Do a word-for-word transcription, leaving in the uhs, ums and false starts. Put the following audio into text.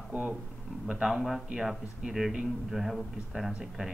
आपको बताऊंगा कि आप इसकी रीडिंग जो है वो किस तरह से करें।